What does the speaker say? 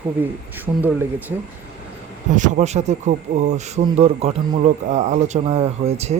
খুবই সুন্দর লেগেছে। সবার সাথে খুব সুন্দর গঠনমূলক আলোচনা হয়েছে।